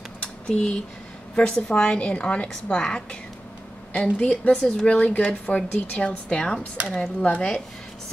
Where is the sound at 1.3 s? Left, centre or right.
Centre.